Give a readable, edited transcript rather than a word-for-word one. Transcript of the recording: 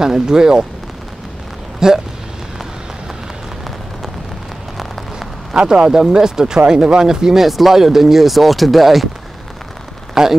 Kind of drill. I thought I missed the train to run a few minutes later than usual today. I